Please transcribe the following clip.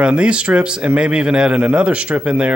Around these strips and maybe even add in another strip in there.